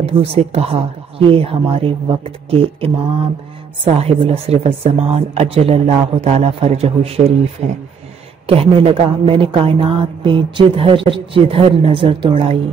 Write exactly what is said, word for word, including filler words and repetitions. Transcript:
से कहा, ये हमारे वक्त के इमाम साहिबुल अस्र वज़्ज़मान अज्जलल्लाहु ताला फ़रजहु शरीफ हैं। कहने लगा, मैंने कायनात में जिधर जिधर नज़र दौड़ाई।